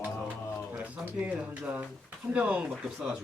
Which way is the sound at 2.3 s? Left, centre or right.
Centre.